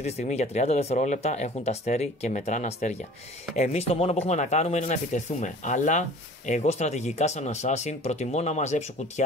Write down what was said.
Τη στιγμή για 30 δευτερόλεπτα έχουν τα αστέρι και μετράνε αστέρια. Εμείς το μόνο που έχουμε να κάνουμε είναι να επιτεθούμε. Αλλά εγώ στρατηγικά σαν assassin προτιμώ να μαζέψω κουτιά.